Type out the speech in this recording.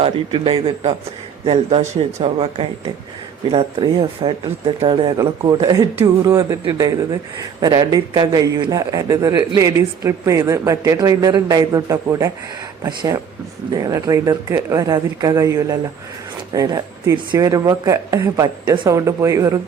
മാറിയിട്ടുണ്ടായിരുന്നു കേട്ടോ, ജലദോഷം ചുമയൊക്കെ ആയിട്ട്. പിന്നെ അത്രയും എഫേർട്ട് എടുത്തിട്ടാണ് ഞങ്ങളെ കൂടെ ടൂറ് വന്നിട്ടുണ്ടായിരുന്നത്. വരാണ്ടിരിക്കാൻ കഴിയൂല, കാരണം ഇതൊരു ലേഡീസ് ട്രിപ്പ് ചെയ്ത്. മറ്റേ ട്രെയിനർ ഉണ്ടായിരുന്നു കേട്ടോ കൂടെ, പക്ഷെ ഞങ്ങളെ ട്രെയിനർക്ക് വരാതിരിക്കാൻ കഴിയൂലല്ലോ. അങ്ങനെ തിരിച്ചു വരുമ്പോൾ ഒക്കെ പറ്റ സൗണ്ട് പോയി, വെറും.